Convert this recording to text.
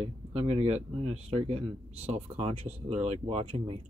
I'm gonna start getting self-conscious that they're like watching me.